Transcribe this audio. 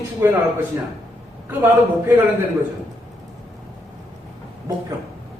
추구해 나갈 것이냐. 그 바로 목표에 관련되는 거죠. 목표.